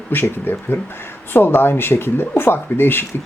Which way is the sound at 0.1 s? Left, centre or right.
Left.